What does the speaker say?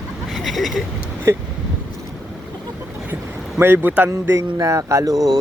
May butanding na.